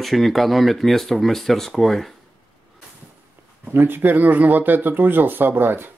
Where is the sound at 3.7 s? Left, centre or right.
Right.